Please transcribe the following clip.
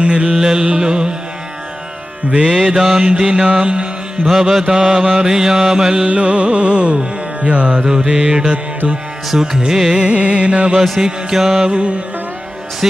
ില്ലല്ലോ. വേദാന്തിനാം ഭവതാമറിയാമല്ലോ യാതൊരിടത്തു സുഖേന വസിക്കാവൂ.